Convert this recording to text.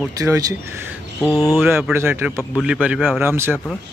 ମୂର୍ତ୍ତି ରହିଛି। ପୁରା ଏପଟେ ସାଇଡ଼୍ରେ ବୁଲି ପାରିବେ ଆରାମସେ ଆପଣ।